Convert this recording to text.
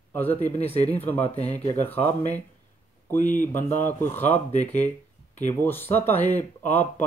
हज़रत इब्न सीरीन फरमाते हैं कि अगर ख्वाब में कोई बंदा कोई ख्वाब देखे कि वो सतह आब।